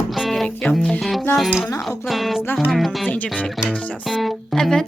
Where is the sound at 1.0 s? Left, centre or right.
Centre.